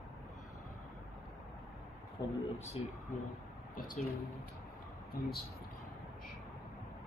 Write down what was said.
Probably be able to see it more better on my hands.